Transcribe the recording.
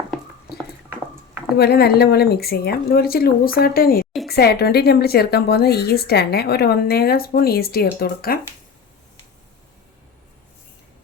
ഇതുപോലെ നല്ലപോലെ മിക്സ് ചെയ്യാം. ഇതുപോലെ ഇച്ചിരി ലൂസായിട്ട് തന്നെ മിക്സ് ആയിട്ടുണ്ട്. ഇനി നമ്മൾ ചേർക്കാൻ പോകുന്നത് ഈസ്റ്റാണ്. ഒരു 1.25 സ്പൂൺ ഈസ്റ്റ് ചേർത്ത് കൊടുക്കാം.